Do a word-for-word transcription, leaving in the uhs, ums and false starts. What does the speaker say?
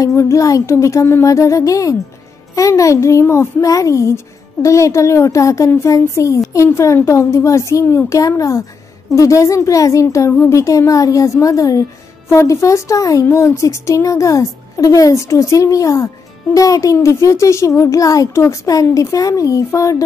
I would like to become a mother again, and I dream of marriage, the little Leotta confesses in front of the Versimio camera. The D A Z N presenter who became Aria's mother for the first time on sixteenth August reveals to Silvia that in the future she would like to expand the family further.